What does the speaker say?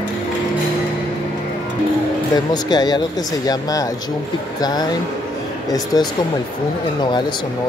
Vemos que hay algo que se llama Jumping Time. Esto es como el Fun en Nogales, Sonora.